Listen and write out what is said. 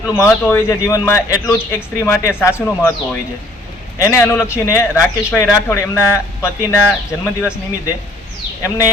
એટલું મહત્વ હોય છે જીવનમાં, એટલું જ એક સ્ત્રી માટે સાસુનું મહત્વ હોય છે. એને અનુલક્ષીને રાકેશભાઈ રાઠોડ એમના પતિના જન્મદિવસ નિમિત્તે એમને.